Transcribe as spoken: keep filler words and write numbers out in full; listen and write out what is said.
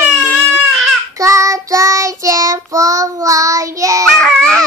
可最先风花月。